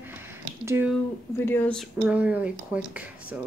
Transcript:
Do videos really, really quick. So.